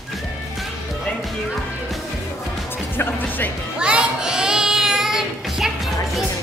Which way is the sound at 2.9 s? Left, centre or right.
Left.